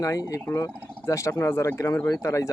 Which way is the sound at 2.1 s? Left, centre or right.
Left.